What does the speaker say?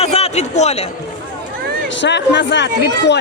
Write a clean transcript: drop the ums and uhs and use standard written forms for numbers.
Назад від поля. Шаг назад від поля.